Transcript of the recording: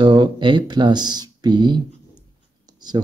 A plus B.